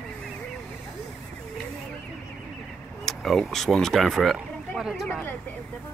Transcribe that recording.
Oh, Swan's going for it. What a twat.